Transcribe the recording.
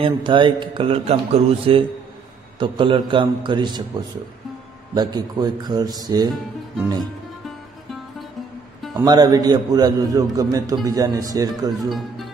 એમ થાય કે કલરકામ કરવું છે તો કલરકામ કરી શકો છો, બાકી કોઈ ખર્ચ છે નહીં. અમારા વિડીયો પૂરા જોજો, ગમે તો બીજાને શેર કરજો.